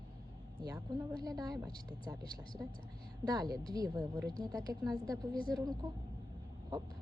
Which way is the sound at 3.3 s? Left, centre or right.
Centre.